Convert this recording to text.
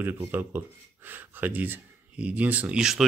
Будет вот так вот ходить. Единственное. И что